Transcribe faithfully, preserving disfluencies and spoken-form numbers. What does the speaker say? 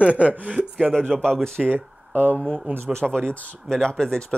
Scandal de Jean Paul Gaultier. Amo, um dos meus favoritos. Melhor presente pra